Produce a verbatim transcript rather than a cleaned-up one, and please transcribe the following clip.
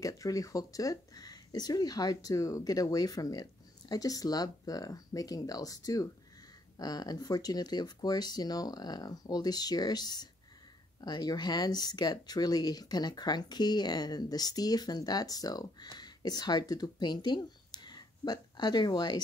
Get really hooked to it. It's really hard to get away from it. I just love uh, making dolls too. Uh, unfortunately, of course, you know, uh, all these years, uh, your hands get really kinda cranky and the stiff and that, so it's hard to do painting. But otherwise,